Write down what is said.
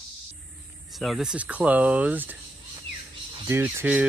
So this is closed due to